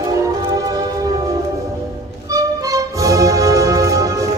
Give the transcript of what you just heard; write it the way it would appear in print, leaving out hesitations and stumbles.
(no speech)